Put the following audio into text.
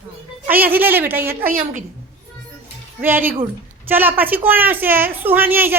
અહીંયાથી લઈ લે બેટા, અહીંયા અહીંયા મૂકી દે. Very good. ચલો, પછી કોણ આવશે? સુહાની આવી જા.